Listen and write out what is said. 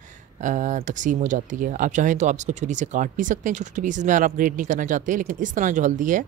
तकसीम हो जाती है। आप चाहें तो आप इसको छुरी से काट भी सकते हैं छोटे छोटे पीसेस में, अगर आप ग्रेट नहीं करना चाहते, लेकिन इस तरह जो हल्दी है।